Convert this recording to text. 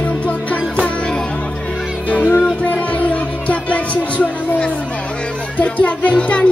Non può cantare, un operaio che ha perso il suo lavoro perché a 20 anni.